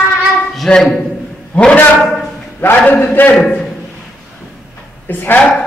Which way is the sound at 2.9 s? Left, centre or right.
Left.